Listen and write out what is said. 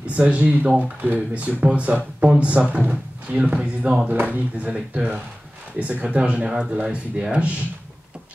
Il s'agit donc de M. Paul Sapou, qui est le président de la Ligue des électeurs et secrétaire général de la FIDH.